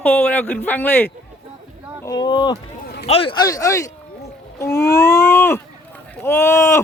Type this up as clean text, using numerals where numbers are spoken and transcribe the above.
โหแล้วขึ้นฟังเลย โอ้ เอ้ยเอ้ยเอ้ย โอ้ โอ้